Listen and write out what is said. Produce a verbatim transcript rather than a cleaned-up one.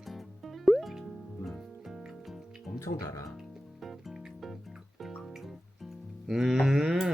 음, 엄청 달아. 음.